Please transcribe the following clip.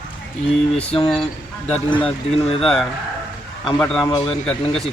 ఈ విషయం జరిగిన దీని మీద అంబటి రాంబాబు గారిని కఠినంగా.